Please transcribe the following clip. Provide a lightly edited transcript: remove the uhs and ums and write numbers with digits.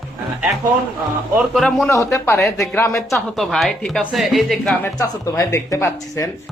এখন ওর করে মনে হতে পারে যে গ্রামের চাচাতো ভাই, ঠিক আছে, এই যে গ্রামের চাচাতো ভাই দেখতে পাচ্ছেন।